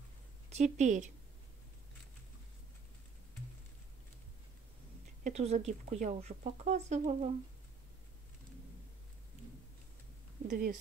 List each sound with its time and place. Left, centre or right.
0.5 s speech: right
5.2 s speech: right
10.5 s a woman's voice: right